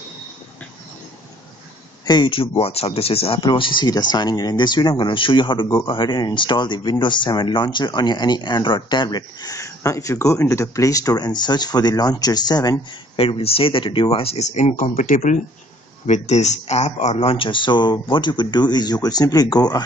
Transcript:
Hey YouTube, what's up? This is Apple Watch signing in. In this video, I'm going to show you how to go ahead and install the Windows 7 launcher on your any Android tablet. Now, if you go into the Play Store and search for the Launcher 7, it will say that your device is incompatible with this app or launcher. So what you could do is you could simply go